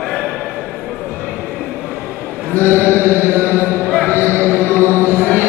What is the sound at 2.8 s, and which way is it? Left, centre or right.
Chant, left.